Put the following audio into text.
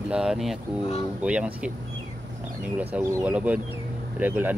Ular ni aku goyang sikit. Ni ular sawa, walaupun level.